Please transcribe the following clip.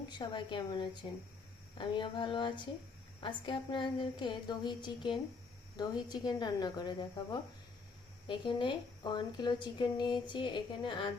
সবাই কেমন আছেন? আমিও ভালো আছি। আজকে আপনাদেরকে দহি চিকেন রান্না করে দেখাবো। এখানে 1 কিলো চিকেন নিয়েছি। এখানে।